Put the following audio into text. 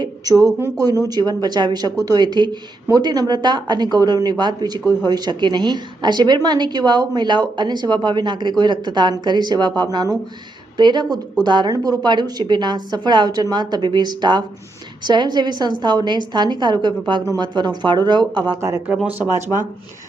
જો હું કોઈનું જીવન બચાવી શકું તો એથી મોટી નમ્રતા અને ગૌરવની વાત બીજી કોઈ હોઈ શકે નહીં. આ શિબિરમાં અનેક યુવાઓ, મહિલાઓ અને સેવાભાવી નાગરિકોએ રક્તદાન કરી સેવા ભાવનાનું પ્રેરક ઉદાહરણ પૂરું પાડ્યું. શિબિરના સફળ આયોજનમાં તબીબી સ્ટાફ, સ્વયંસેવી સંસ્થાઓને સ્થાનિક આરોગ્ય વિભાગનો મહત્વનો ફાળો રહ્યો. આવા કાર્યક્રમો સમાજમાં